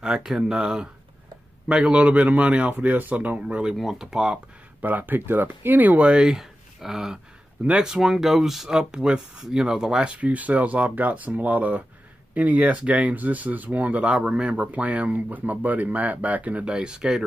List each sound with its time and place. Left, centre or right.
0.0 s speech: centre
1.7 s speech: right
2.7 s speech: right
3.7 s speech: centre
4.8 s speech: right
6.2 s speech: centre
10.1 s speech: right
14.1 s speech: right